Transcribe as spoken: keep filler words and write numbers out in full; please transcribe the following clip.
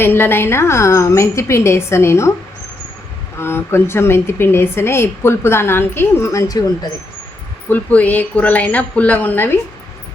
ఇంట్లోనైనా మెంతిపిండి వేస్తాను నేను. కొంచెం మెంతిపిండి వేస్తేనే పులుపుదనానికి మంచిగా ఉంటుంది. పులుపు ఏ కూరలైనా పుల్లగా ఉన్నవి.